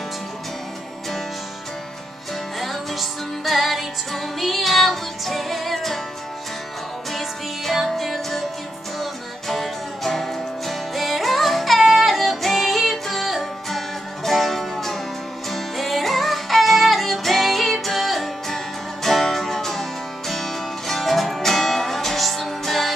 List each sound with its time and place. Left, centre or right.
2.6 s music: centre
7.1 s music: centre